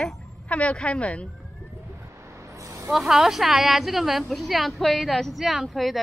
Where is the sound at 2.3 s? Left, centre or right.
Right.